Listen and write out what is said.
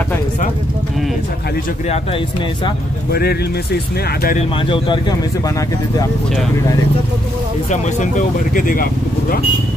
आता है ऐसा। ऐसा खाली चक्री आता है। इसमें ऐसा भरे रील में से इसमें आधा रील मांझा उतार के हम ऐसे बना के देते हैं आपको। चक्री डायरेक्ट ऐसा मशीन पे वो भर के देगा आपको पूरा।